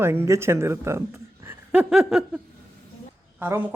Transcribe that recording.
ಹಂಗೆ ಚಂದ ಇರುತ್ತ ಅಂತ. ಆರಾಮ.